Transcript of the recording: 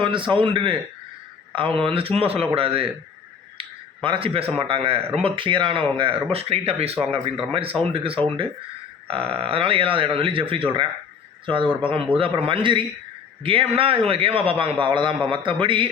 வந்து சவுண்டுன்னு அவங்க வந்து சும்மா சொல்லக்கூடாது, மறைச்சி பேச மாட்டாங்க, ரொம்ப கிளியரானவங்க, ரொம்ப ஸ்ட்ரைட்டாக பேசுவாங்க அப்படின்ற மாதிரி சவுண்டுக்கு சவுண்டு. அதனால் ஏழாவது இடம் சொல்லி ஜெஃப்ரி சொல்கிறேன். ஸோ அது ஒரு பக்கம் போகுது. அப்புறம் மஞ்சரி கேம்னா இவங்க கேமாக பார்ப்பாங்கப்பா, அவ்வளோதான்ப்பா. மற்றபடி.